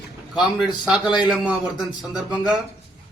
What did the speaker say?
Comrade చాకలి ఐలమ్మ వర్ధంతి సందర్భంగా.